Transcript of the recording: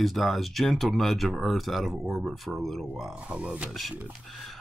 Dies, gentle nudge of Earth out of orbit for a little while. I love that shit.